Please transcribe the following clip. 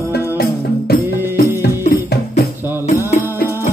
Salat.